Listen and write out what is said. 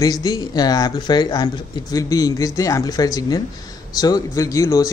Increase the it will be increase the amplified signal, so it will give low.